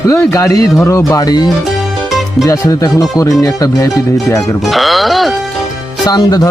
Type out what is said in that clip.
ওই গাড়ি ধরো, বাড়ি, বিয়ার সাথে তো এখনো করিনি, একটা ভিআইপি দেখে বিয়া করবো। চান্দে ধরো।